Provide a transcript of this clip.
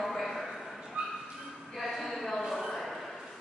Quicker. You gotta turn the wheel a little quicker.